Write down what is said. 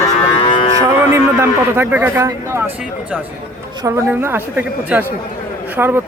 সর্বনিম্ন দাম কত থাকবে কাকা? 80-85। সর্বনিম্ন 80 থেকে 85, সর্বোচ্চ।